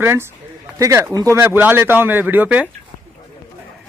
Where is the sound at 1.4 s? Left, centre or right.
Right.